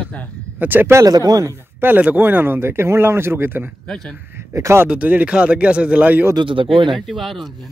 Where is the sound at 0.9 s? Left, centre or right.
Right.